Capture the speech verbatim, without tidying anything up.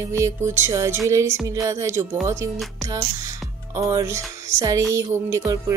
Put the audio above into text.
हुए कुछ ज्वेलरीज मिल रहा था जो बहुत यूनिक था और सारे ही होम डेकोर।